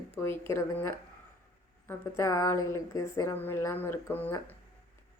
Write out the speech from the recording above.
போய்க்கிறதுங்க. அப்போ தான் ஆளுகளுக்கு சிரமம் இல்லாமல் இருக்குங்க.